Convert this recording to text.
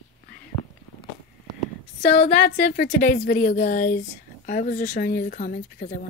So that's it for today's video, guys. I was just showing you the comments because I want.